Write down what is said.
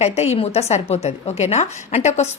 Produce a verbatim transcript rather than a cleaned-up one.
అయితే ఈ మూత సరిపోతుంది, ఓకేనా? అంటే ఒక.